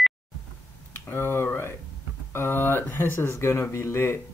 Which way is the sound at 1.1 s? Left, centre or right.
Left.